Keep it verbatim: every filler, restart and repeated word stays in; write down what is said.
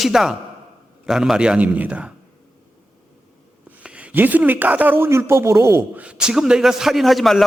라는 말이 아닙니다. 예수님이 까다로운 율법으로 지금 너희가 살인하지 말라.